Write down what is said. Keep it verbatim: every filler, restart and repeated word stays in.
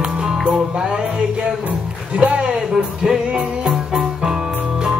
Går vägen till äventyr.